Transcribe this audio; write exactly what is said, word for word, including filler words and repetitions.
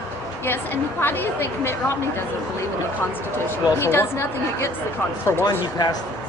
Yes, and why do you think Mitt Romney doesn't believe in the Constitution? He does Well, for one- nothing against the Constitution. For one, he passed.